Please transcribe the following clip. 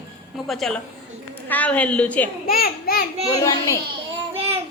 મૂકો, ચલો. હાવ હેલું છે, બોલવાનું નહીં.